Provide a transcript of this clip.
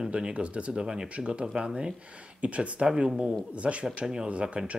Do niego zdecydowanie przygotowany i przedstawił mu zaświadczenie o zakończeniu.